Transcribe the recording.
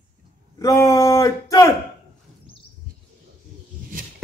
Right turn.